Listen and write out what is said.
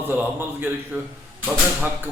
Almanız gerekiyor. Bagaj hakkı.